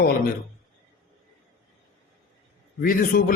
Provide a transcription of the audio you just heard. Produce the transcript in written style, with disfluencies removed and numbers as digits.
మీరు వీధి సూపులు.